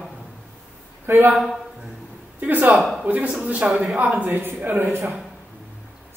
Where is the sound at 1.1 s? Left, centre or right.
Right.